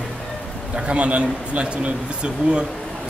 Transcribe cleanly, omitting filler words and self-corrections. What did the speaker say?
Da kann man dann vielleicht so eine gewisse Ruhe.